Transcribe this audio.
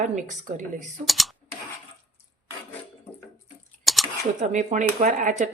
Mix કરી લઈશું. તો તમે પણ એકવાર આ ચટણી.